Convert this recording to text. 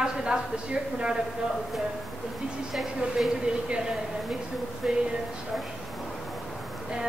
Helaas geblesseerd, maar daardoor heb ik wel ook de competitiesectie wat beter leren kennen en mixed dubbel 2 gestart.